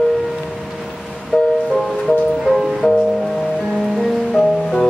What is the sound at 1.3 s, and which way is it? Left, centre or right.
Music, left.